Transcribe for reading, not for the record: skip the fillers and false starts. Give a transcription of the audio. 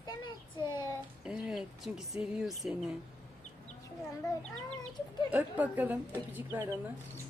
Demek ki. Evet, çünkü seviyor seni. Şuradan böyle. Aa, çok tatlı. Öp bakalım. Öpücük ver ona.